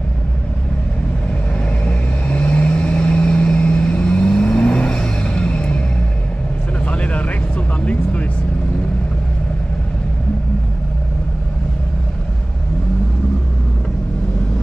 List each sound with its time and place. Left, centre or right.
1.9 s vehicle: left
6.8 s vehicle: left